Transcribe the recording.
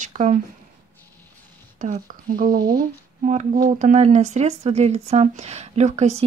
Так, Glow, Mark Glow, тональное средство для лица, легкое.